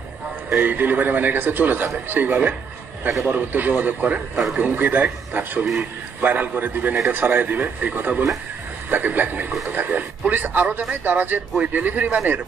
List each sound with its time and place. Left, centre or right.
0.6 s a man's voice: right
11.5 s a man's voice: right